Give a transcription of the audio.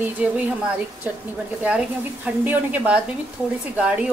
लीजिए भाई हमारी चटनी बनके तैयार है, क्योंकि ठंडी होने के बाद में भी थोड़ी सी गाढ़ी।